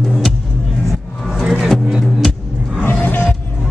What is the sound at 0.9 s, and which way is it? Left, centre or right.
Vehicle, centre.